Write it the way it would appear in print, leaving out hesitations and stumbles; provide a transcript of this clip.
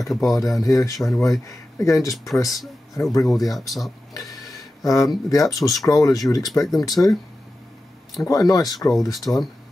Bar down here showing away. Again, just press and it will bring all the apps up. The apps will scroll as you would expect them to, and quite a nice scroll this time.